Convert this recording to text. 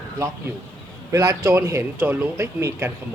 ล็อกอยู่ เวลาโจรเห็นโจรรู้เอ้ยมีการขโมย